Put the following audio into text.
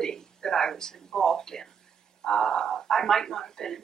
That I was involved in. I might not have been.